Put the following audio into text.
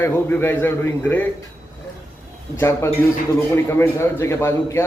I hope you guys are doing great. 4-5 દિવસથી તો લોકોની કમેન્ટ્સ આવે છે કે પાછું ક્યાં.